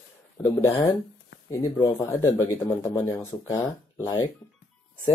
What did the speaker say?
Mudah-mudahan ini bermanfaat dan bagi teman-teman yang suka, like, share.